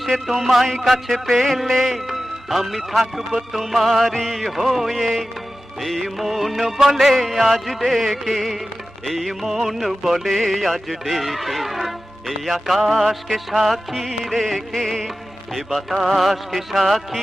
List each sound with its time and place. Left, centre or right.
0.0 s music: centre